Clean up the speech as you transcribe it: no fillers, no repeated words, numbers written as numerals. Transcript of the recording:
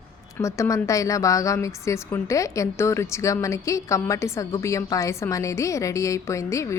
మొత్తం అంతా ఇలా బాగా మిక్స్ చేసుకుంటే ఎంతో రుచిగా మనకి కమ్మటి సగ్గుబియ్యం పాయసం అనేది రెడీ అయిపోయింది.